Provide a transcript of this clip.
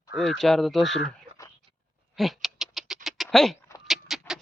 होय, चार दात वासरू. हे. हे.